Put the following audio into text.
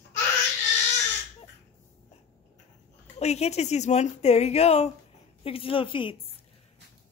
Well, you can't just use one. There you go. Look at your little feet.